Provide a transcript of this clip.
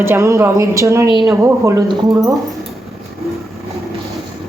যেমন রঙের জন্য নিয়ে নেবো হলুদ গুঁড়ো।